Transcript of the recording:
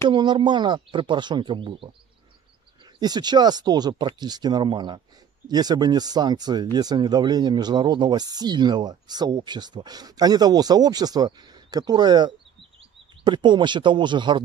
Оно нормально при Порошенко было. И сейчас тоже практически нормально. Если бы не санкции, если не давление международного сильного сообщества. А не того сообщества, которое при помощи того же